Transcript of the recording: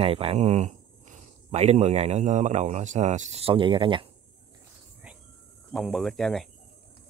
Ngày khoảng 7 đến 10 ngày nữa nó bắt đầu nó sổ nhị ra cả nhà. Bông bự hết trơn này.